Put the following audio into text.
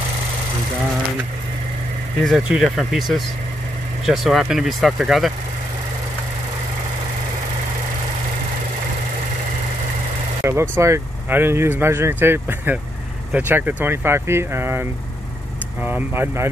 And then these are two different pieces, just so happen to be stuck together. It looks like I didn't use measuring tape to check the 25 feet, and I